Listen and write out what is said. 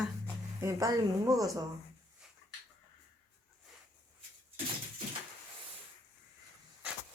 예, 빨리 못 먹어서.